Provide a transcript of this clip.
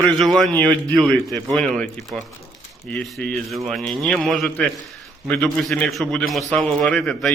При желании відділити, поняли? Типа, якщо є желание. Ні, можете, ми, допустим, якщо будемо сало варити, та.